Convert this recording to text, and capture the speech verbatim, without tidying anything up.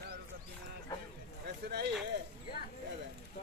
ऐसे नहीं है।